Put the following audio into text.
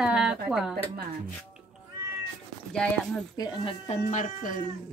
Kwa. Jaya ngagtan marken.